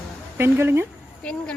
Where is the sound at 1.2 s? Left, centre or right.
Centre.